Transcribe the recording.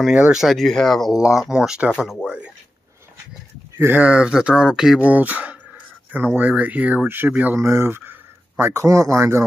On the other side, you have a lot more stuff in the way. You have the throttle cables in the way right here, which should be able to move. My coolant line's in the